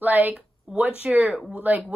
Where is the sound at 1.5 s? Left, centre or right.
Right.